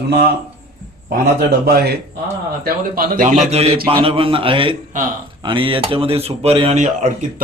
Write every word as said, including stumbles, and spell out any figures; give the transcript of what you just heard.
जुना पानाचा डबा आहे. हा, त्यामध्ये पानं देखील आहेत मोठ्याची. त्यामध्ये पानं पण आहेत. हा. आणि याच्यामध्ये सुपारी आणि अडकी.